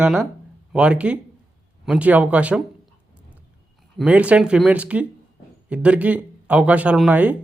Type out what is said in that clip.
వారికి మంచి అవకాశం. మేల్స్ అండ్ ఫీమేల్స్కి ఇద్దరికి అవకాశాలు ఉన్నాయి.